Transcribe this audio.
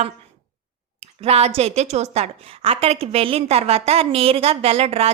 రాజు అయితే చూస్తాడు. అక్కడికి వెళ్ళిన తర్వాత నేరుగా వెళ్ళడు.